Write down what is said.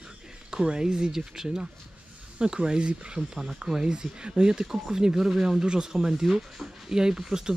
Crazy dziewczyna. No crazy, proszę pana, crazy. No ja tych kubków nie biorę, bo ja mam dużo z Home and You i ja je po prostu.